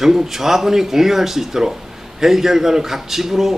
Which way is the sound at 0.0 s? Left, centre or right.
Centre.